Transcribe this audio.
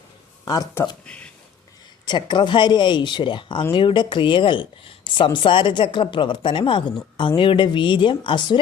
അർത്ഥം: ചക്രധാരിയായ ഈശ്വര, അങ്ങയുടെ ക്രിയകൾ സംസാരചക്ര പ്രവർത്തനമാകുന്നു. അങ്ങയുടെ വീര്യം അസുര